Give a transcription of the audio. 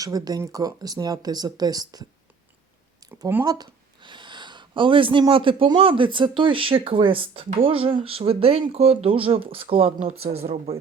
Швиденько зняти за тест помад. Але знімати помади — це той ще квест. Боже, швиденько, дуже складно це зробити.